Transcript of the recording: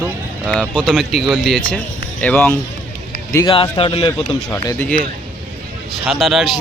প্রথম একটি গোল দিয়েছে এবং দীঘা আস্থা হোটেলের প্রথম শট। এদিকে সাদা।